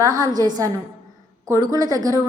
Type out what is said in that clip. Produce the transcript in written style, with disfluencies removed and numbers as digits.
వివాహాలు చేశాను. కొడుకుల దగ్గర.